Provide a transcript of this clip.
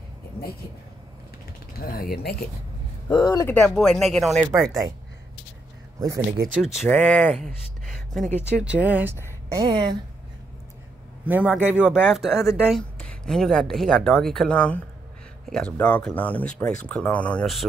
You're naked. Oh, you're naked. Oh, look at that boy naked on his birthday. We finna get you dressed. Finna get you dressed. And remember I gave you a bath the other day? And he got doggy cologne. He got some dog cologne. Let me spray some cologne on your suit.